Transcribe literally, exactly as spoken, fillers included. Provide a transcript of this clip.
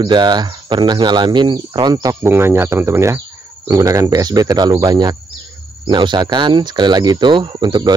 Sudah pernah ngalamin rontok bunganya teman-teman ya, menggunakan P S B terlalu banyak. Nah, usahakan sekali lagi itu untuk